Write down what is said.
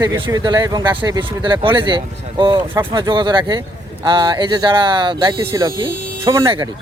বিশ্ববিদ্যালয় এবং রাজশাহী বিশ্ববিদ্যালয় কলেজে ও সবসময় যোগাযোগ রাখে। এই যে যারা দায়িত্বে ছিল কি সমন্বয়কারী।